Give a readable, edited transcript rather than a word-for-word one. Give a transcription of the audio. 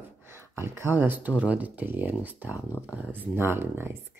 Ali kao da su to roditelji jednostavno znali na iskreno.